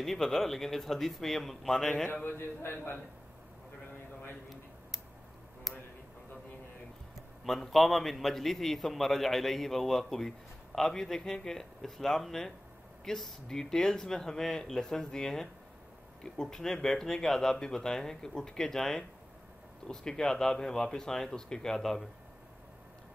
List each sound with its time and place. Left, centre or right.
0.0 s a man's voice: centre
2.2 s a man's voice: left
7.4 s a man's voice: centre